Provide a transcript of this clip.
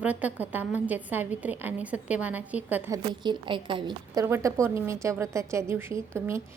व्रतकथा म्हणजेच सावित्री आणि सत्यवानाची कथा देखील ऐकावी. तर वटपौर्णिमेच्या व्रताच्या दिवशी तुम्ही.